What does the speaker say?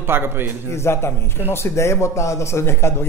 Paga para eles, né? Exatamente. Porque a nossa ideia é botar as nossas mercadorias.